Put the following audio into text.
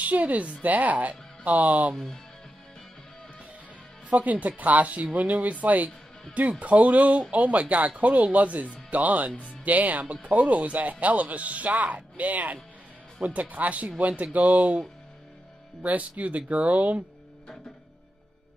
Shit is that? Fucking Takashi, when it was like, dude, Kodo, oh my god, Kodo loves his guns, damn, but Kodo is a hell of a shot, man. When Takashi went to go rescue the girl.